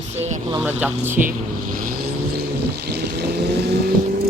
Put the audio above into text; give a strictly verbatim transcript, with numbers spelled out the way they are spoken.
এখন আমরা যাচ্ছি।